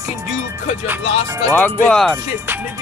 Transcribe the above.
You, 'cause you're lost like Wagwan. A bitch. Shit, nigga.